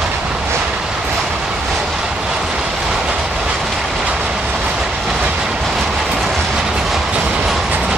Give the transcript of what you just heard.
(no speech)